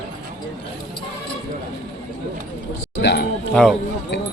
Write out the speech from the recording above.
అవు.